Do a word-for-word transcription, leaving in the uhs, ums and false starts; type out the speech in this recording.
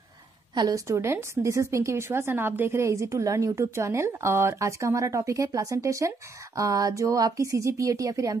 Hello students, this is Pinky Vishwas and आप देख रहे हैं easy to learn YouTube channel. और आज का हमारा टॉपिक है प्लासेंटेशन, जो आपकी सी G P A T या फिर एम।